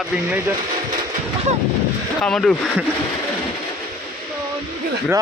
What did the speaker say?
Binglai ja. Khamadu.